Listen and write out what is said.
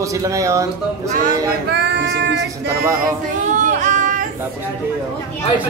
Sila ngayon kasi busy-busy sa trabaho. Tapos si Jay, oh.